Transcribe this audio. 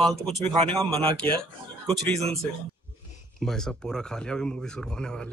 तो कुछ भी खाने का मना किया है कुछ रीज़न से। भाई साहब पूरा खा लिया, अभी मूवी शुरू होने वाली।